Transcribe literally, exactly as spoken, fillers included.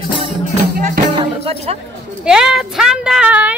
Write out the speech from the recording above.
ए छाम्दा।